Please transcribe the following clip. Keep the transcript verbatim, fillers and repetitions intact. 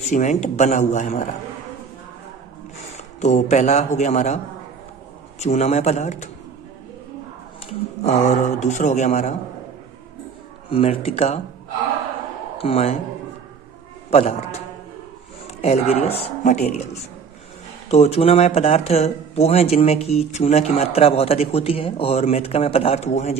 Cement बना हुआ है हमारा। तो पहला हो गया हमारा चूनामय पदार्थ और दूसरा हो गया हमारा मृत्तिकामय पदार्थ, एल्गेरियस मटेरियल्स। तो चूनामय पदार्थ वो हैं जिनमें कि चूना की मात्रा बहुत अधिक होती है और मृत्तिकामय पदार्थ वो हैं।